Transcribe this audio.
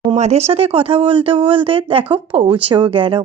তোমাদের সাথে কথা বলতে বলতে দেখো পৌঁছেও গেলাম।